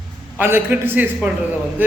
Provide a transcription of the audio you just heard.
அந்த கிரிட்டிசைஸ் பண்ணுறதை வந்து.